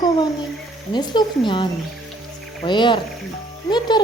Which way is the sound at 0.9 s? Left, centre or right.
Centre.